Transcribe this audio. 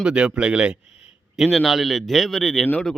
அன்பு தேவ பிள்ளைகளே, இந்த நாளிலே தேவரீர் என்னோடு.